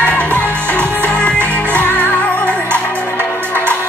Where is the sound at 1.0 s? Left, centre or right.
Left.